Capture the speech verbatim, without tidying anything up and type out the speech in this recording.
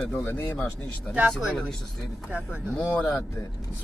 Dole, nemaš ništa, nisi dole Tako je, ljudi. ništa sredio. Tako je, ljudi. Morate.